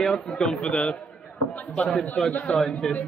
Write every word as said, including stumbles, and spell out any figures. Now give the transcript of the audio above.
Else has gone for the massive bug scientist.